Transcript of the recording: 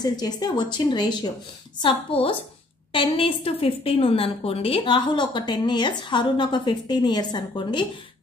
చేస్తే వచ్చిన ratio. Suppose 10:15 ఉందనుకోండి, రాహుల్ ఒక 10 ఇయర్స్, హరుణ్ ఒక 15 ఇయర్స్ అనుకోండి.